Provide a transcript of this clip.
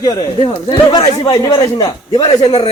কি রে? নিবার আইছি ভাই, নিবার আইছি না, দিবার আইছি না।